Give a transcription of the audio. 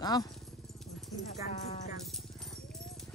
เอา กินกัน กินกัน